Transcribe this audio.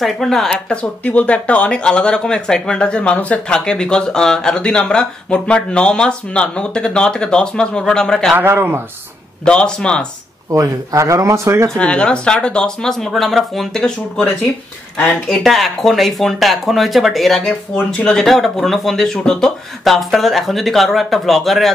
Excitement না, একটা সত্যি বলতে একটা অনেক আলাদা রকম এক্সাইটমেন্ট আছে মানুষের থাকে, because এতদিন আমরা মোটমাট 9 মাস না, 9 থেকে 10 মাস মোটমাট আমরা 11 মাস। 10 মাস। ওই 11 মাস হয়ে গেছে। হ্যাঁ, 11 স্টার্ট হয়, 10 মাস মোটমাট আমরা ফোন থেকে শুট করেছি। এন্ড এটা এখন এই ফোনটা এখন হয়েছে, বাট এর আগে ফোন ছিল যেটা, ওটা পুরোনো ফোন দিয়ে শুট হতো। তো আফটার that এখন যদি কারোর একটা ভ্লগারের।